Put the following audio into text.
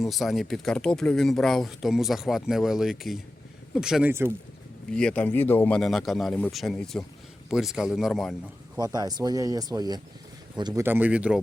У Сані під картоплю він брав, тому захват невеликий. Ну, пшеницю є там відео у мене на каналі, ми пшеницю пирскали нормально. Хватай, своє є своє. Хоч би там і відро.